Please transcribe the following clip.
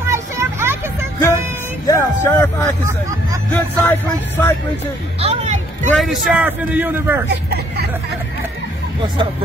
Sheriff Atkinson. Good, yeah, Sheriff Atkinson. Good cycling team. All right. Greatest sheriff in the universe. What's up, bro?